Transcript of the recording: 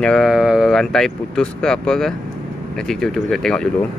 Rantai putus ke apa ke. Nanti cuba tengok dulu.